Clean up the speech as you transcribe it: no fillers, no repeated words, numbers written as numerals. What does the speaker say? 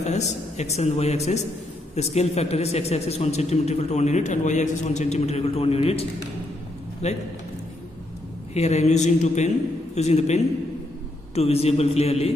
As x and y axis. The scale factor is x axis 1 centimeter equal to 1 unit and y axis 1 centimeter equal to 1 unit. Right? Here I am using the pen to visible clearly.